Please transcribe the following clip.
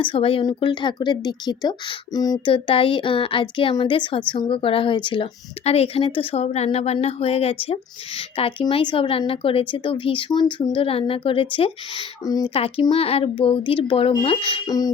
সবাই অনুকূল ঠাকুরের দীক্ষিত। তো তাই আজকে আমাদের সৎসঙ্গ করা হয়েছিল। আর এখানে তো সব রান্না বান্না হয়ে গেছে, কাকিমাই সব রান্না করেছে, তো ভীষণ সুন্দর রান্না করেছে। কাকিমা আর বৌদির বড় মা।